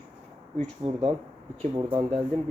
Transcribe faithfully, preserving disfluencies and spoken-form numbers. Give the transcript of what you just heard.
üç buradan, iki buradan deldim.